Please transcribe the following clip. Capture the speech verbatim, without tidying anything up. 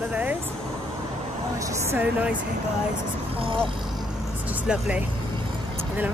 Of those. Oh, it's just so nice here, guys. It's hot. It's just lovely. And then I'm